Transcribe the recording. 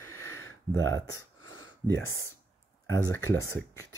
That, yes, as a classic.